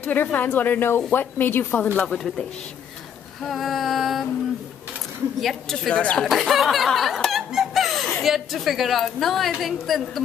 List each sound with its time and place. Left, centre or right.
0.1 s a woman's voice: left
2.0 s speech: centre
3.4 s a sound: centre
5.4 s a woman's voice: centre